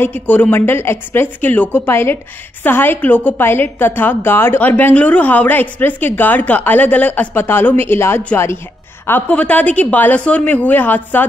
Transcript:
कि कोरोमंडल एक्सप्रेस के loco pilot, सहायक लोको पायलट तथा गार्ड और बेंगलुरु हावड़ा एक्सप्रेस के गार्ड का अलग अलग अस्पतालों में इलाज जारी है। आपको बता दें कि बालासोर में हुए हादसा